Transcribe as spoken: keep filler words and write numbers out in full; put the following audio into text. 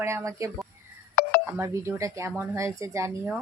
আমাকে আমার ভিডিওটা কেমন হয়েছে জানিও।